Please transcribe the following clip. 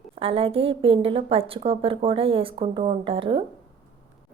అలాగే ఈ పిండిలో పచ్చి కొబ్బరి కూడా వేసుకుంటూ ఉంటారు.